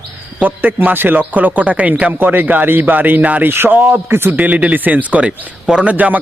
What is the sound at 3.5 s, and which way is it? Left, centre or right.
Speech, right.